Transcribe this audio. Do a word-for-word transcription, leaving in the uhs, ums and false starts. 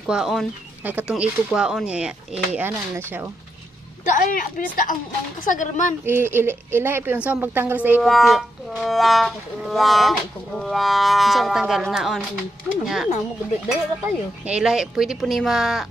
Kuwaon. Ay katong iko kuwaon ya, i ana na siya oh. Taay, apita ang ang kasagarman. I ili ilahi pi unsa ang pagtanggal sa iko piyo. Ana iko ko. Unsa pagtanggal naon? Nya. Ano na mo dali ra kayo. Ya ilahi pwede po ni ma.